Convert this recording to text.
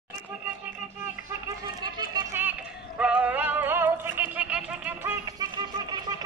Tiki, tiki, tik, tiki, tiki, tiki, tik. Wow, wow, wow, tiki, tiki, tiki, tik, tiki, tiki, tiki.